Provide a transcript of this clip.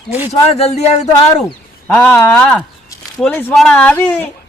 Police વાળા જલ્દી આવી તો સારું. હા, પોલીસ વાળા આવી.